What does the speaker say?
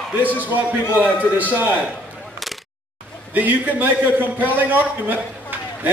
This is what people have to decide. That you can make a compelling argument.